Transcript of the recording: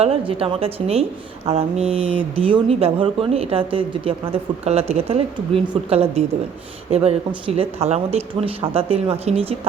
Colour, যেটা আমার কাছে নেই আর আমি দিও নি, ব্যবহার করিনি। এটাতে যদি আপনাদের ফুড কালার থেকে তাহলে একটু green food colour দিয়ে দেবেন। এবার এরকম স্টিলের থালার মধ্যে একটুখানি সাদা তেল মাখিয়ে নিয়েছি।